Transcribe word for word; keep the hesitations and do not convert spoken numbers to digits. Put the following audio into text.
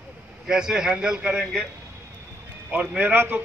कैसे हैंडल करेंगे। और मेरा तो।